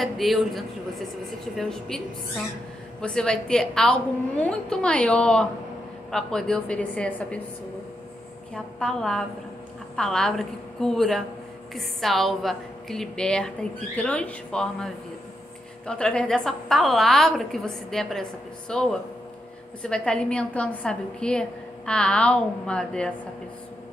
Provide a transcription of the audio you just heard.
Deus dentro de você, se você tiver o Espírito Santo, você vai ter algo muito maior para poder oferecer a essa pessoa, que é a palavra que cura, que salva, que liberta e que transforma a vida. Então, através dessa palavra que você der para essa pessoa, você vai estar alimentando, sabe o quê? A alma dessa pessoa.